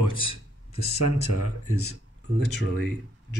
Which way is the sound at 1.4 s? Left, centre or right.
Left.